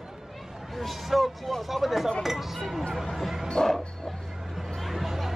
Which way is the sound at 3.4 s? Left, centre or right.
Centre.